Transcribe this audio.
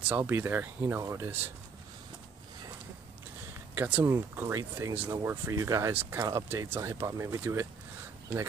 I'll be there. You know how it is. Got some great things in the work for you guys. Kind of updates on Hip Hop Made Me Do It. The next.